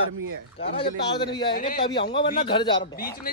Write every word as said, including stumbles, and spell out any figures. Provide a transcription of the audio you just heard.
गर्मी है। कह रहा जब टार्जन भी आएंगे तभी आऊंगा, वरना घर जा रहा हूँ। बीच में।